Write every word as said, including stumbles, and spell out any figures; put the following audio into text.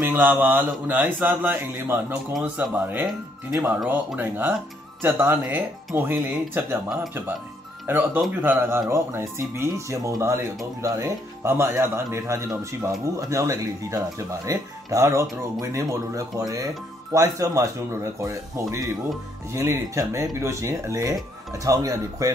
မင်္ဂလာပါလို့ ဦးနိုင်စားလိုင်းအိမ်လေးမှာနှုတ်ခွန်းဆက်ပါတယ်။ ဒီနေ့မှာတော့ ဦးနိုင်က ကြက်သားနဲ့မှုဟင်းလေးချက်ပြမှာဖြစ်ပါတယ်။ အဲ့တော့ အသုံးပြုထားတာကတော့ ဦးနိုင် C B ရင်မုံသားလေးကိုအသုံးပြုထားတယ်။ ဘာမှအရသာနေထားခြင်းတော့မရှိပါဘူး။ အမြောင်းလက်ကလေးလှီးထားတာဖြစ်ပါတယ်။ ဒါကတော့ သူတို့ငွေနှင်းမော်လို့လည်းခေါ်တယ်၊ oyster mushroom လို့လည်းခေါ်တဲ့မှုန်လေးတွေကို အရင်လေးတွေဖြတ်မယ်။ ပြီးလို့ရှိရင် အလဲအချောင်းကြီးကနေခွဲ